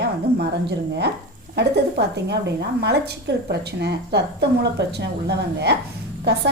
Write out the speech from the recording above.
வந்து மறைஞ்சிருங்க. அடுத்தது பார்த்தீங்க அப்படின்னா மலச்சிக்கல் பிரச்சனை, ரத்த மூல பிரச்சனை உள்ளவங்க.